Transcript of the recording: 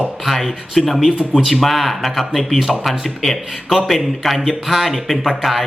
บภัยสึนามิฟุกุชิมะนะครับในปี 2011 ก็เป็นการเย็บผ้าเนี่ยเป็นประกาย